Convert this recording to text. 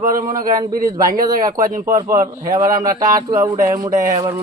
এবারে মনে করেন ব্রিজ ভাঙ্গে জায়গা কয়দিন পর পর, এবার আমরা টা টুয়া উড়াই মুড়াই এবার।